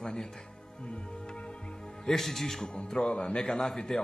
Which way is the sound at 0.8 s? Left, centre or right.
Left.